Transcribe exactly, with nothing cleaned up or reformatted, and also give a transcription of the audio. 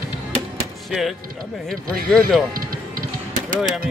Shit, I've been hitting pretty good though. Really, I mean.